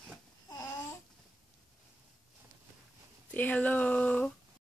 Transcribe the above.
Say hello.